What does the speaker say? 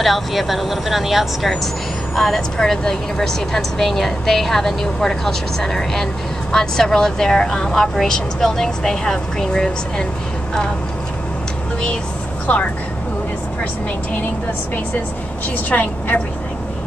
Philadelphia, but a little bit on the outskirts. That's part of the University of Pennsylvania. They have a new horticulture center, and on several of their operations buildings, they have green roofs. And Louise Clark, who is the person maintaining those spaces, she's trying everything.